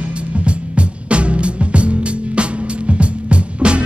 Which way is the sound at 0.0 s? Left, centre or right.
Right.